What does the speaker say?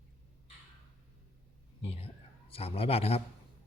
นี่นะ300 บาทนะครับ